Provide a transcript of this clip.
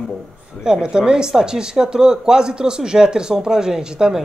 Bons. É, mas também a estatística quase trouxe o Jetterson pra gente também.